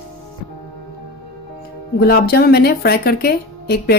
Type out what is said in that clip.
गुलाब जामुन मैंने फ्राई करके एक प्लेट।